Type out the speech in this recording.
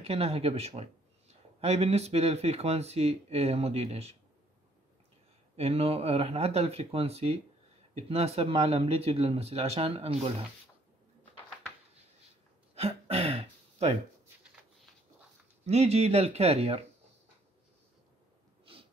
حكيناها قبل شوي. هاي بالنسبة لل frequency modulation، انه راح نعدل ال frequency يتناسب مع ال amplitude لل message عشان انقلها. طيب، نيجي لل carrier.